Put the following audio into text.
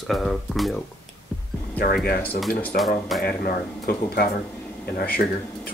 Of milk. Alright guys, so we're going to start off by adding our cocoa powder and our sugar to